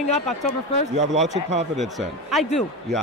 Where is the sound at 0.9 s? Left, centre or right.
Centre.